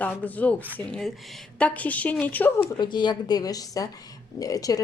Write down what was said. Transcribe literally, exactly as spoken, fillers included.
Так, зовсім не. Так ще нічого, вроді, як дивишся, е, через.